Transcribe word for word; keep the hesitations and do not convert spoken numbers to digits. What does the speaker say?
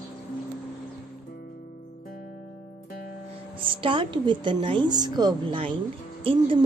Start with a nice curved line in the